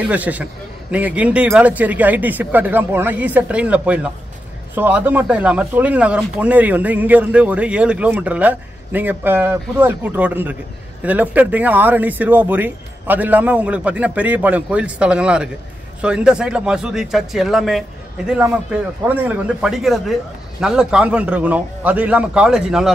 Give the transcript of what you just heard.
Railway station நீங்கள் கிண்டி, வேளச்சேரிக்கு, ID சிப்காட்டுக்கெலாம் போகணும்னா ஈஸியாக ட்ரெயினில் போயிடலாம். ஸோ அது மட்டும் இல்லாமல் தொழில் நகரம் பொன்னேரி வந்து இங்கேருந்து ஒரு 7 கிலோமீட்டரில் நீங்கள் புதுவாயில் கூட்டு ரோடுன்னு இருக்குது. இதை லெஃப்ட் எடுத்தீங்கன்னா ஆரணி, சிறுவாபுரி, அது இல்லாமல் உங்களுக்கு பார்த்தீங்கன்னா பெரியபாளையம் கோயில் ஸ்தலங்கள்லாம் இருக்குது. ஸோ இந்த சைடில் மசூதி, சர்ச் எல்லாமே. இது இல்லாமல் குழந்தைங்களுக்கு வந்து படிக்கிறது நல்ல கான்வென்ட் இருக்கணும். அது இல்லாமல் காலேஜ் நல்லா.